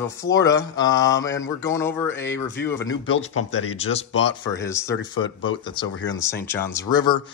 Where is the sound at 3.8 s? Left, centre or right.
Centre.